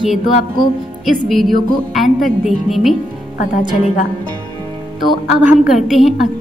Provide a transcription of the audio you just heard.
ये तो आपको इस वीडियो को एंड तक देखने में पता चलेगा। तो अब हम करते हैं।